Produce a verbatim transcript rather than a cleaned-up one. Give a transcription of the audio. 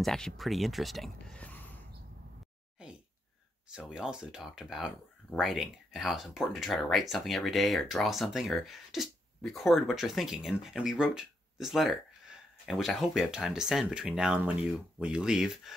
It's actually pretty interesting. Hey, so we also talked about writing and how it's important to try to write something every day or draw something or just record what you're thinking. And, and we wrote this letter, and which I hope we have time to send between now and when you when you leave.